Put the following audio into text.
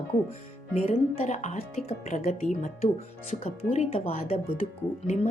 ಹಾಗೂ ನಿರಂತರ ಆರ್ಥಿಕ ಪ್ರಗತಿ ಮತ್ತು ಸುಖಪೂರಿತವಾದ ಬದುಕು ನಿಮ್ಮ.